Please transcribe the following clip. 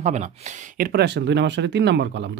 হবে না। এরপরে আসেন 2 নম্বর সারি 3 নম্বর কলাম।